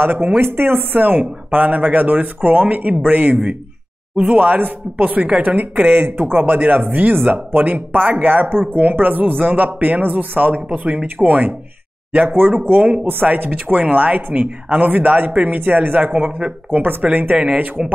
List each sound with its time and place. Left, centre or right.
0.0 s speech: right
4.4 s speech: right
13.5 s speech: right
16.1 s speech: right
17.8 s speech: centre